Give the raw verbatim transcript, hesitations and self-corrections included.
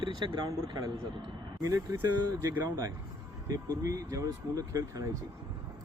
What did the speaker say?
मिलिटरीच्या ग्राउंडवर खेळायला जात होते. मिलिटरीचं जे ग्राउंड आहे ते पूर्वी ज्यावेळेस मुलं खेळ खेळायची.